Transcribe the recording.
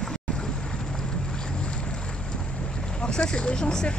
Alors ça, c'est des gens.